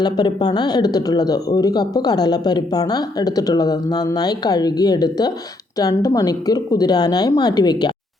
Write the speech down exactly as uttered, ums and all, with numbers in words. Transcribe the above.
കടലപ്പരിപ്പാണ് എടുത്തിട്ടുള്ളത്. ഒരു കപ്പ് കടലപ്പരിപ്പാണ് എടുത്തിട്ടുള്ളത്. നന്നായി കഴുകിയെടുത്ത് രണ്ട് മണിക്കൂർ കുതിരാനായി മാറ്റിവെക്കാം.